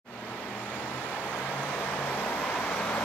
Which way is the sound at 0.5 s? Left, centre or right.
Left.